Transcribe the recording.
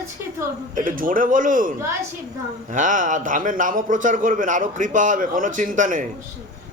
তো একটু জোরে বলুন। জয় শিবধাম। হ্যাঁ, আর ধামের নামও প্রচার করবেন, আরো কৃপা হবে, কোনো চিন্তা নেই। অবশ্যই।